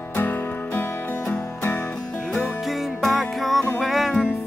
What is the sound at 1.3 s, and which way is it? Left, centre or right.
Music, left.